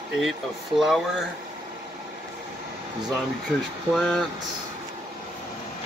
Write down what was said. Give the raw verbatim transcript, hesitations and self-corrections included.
Eight of flower, Zombie Kush plant.